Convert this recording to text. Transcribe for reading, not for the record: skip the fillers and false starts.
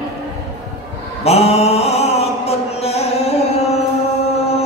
มาหมดแล้ว